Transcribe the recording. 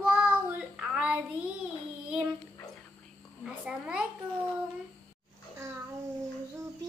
Allahul azim. Assalamualaikum. A'udzu.